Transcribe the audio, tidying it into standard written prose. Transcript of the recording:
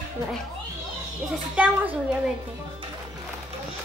Necesitamos, obviamente.